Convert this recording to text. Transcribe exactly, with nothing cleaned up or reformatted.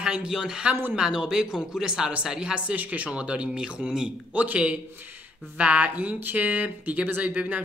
فرهنگیان همون منابع کنکور سراسری هستش که شما داریم می‌خونی. Okay. و اینکه دیگه بذارید ببینم.